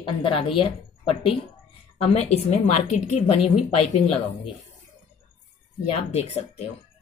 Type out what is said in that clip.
अंदर आ गई है पट्टी। अब मैं इसमें मार्केट की बनी हुई पाइपिंग लगाऊंगी, ये आप देख सकते हो।